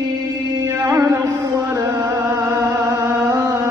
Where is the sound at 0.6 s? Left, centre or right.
Right.